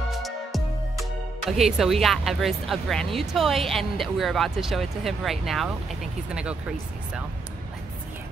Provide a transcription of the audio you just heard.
Okay, so we got Everest a brand new toy and we're about to show it to him right now. I think he's gonna go crazy, so let's see it.